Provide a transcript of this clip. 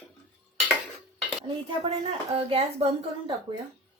आणि इथे आपण आहे ना गॅस बंद करून टाकूया.